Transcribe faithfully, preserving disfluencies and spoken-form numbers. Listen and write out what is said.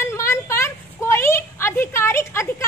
मान पर कोई आधिकारिक अधिकार।